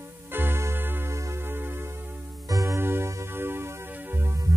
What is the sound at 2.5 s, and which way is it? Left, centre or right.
Music, right.